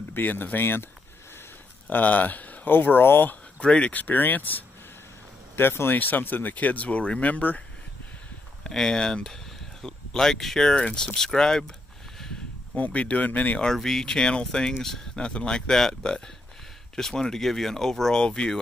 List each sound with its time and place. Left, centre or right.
0.1 s speech: left
1.9 s speech: left
3.6 s speech: left
4.0 s speech: left
5.9 s speech: left
8.6 s speech: centre
12.7 s speech: left
13.7 s speech: centre
18.2 s speech: centre